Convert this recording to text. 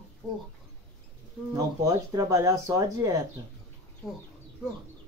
Não pode trabalhar só a dieta.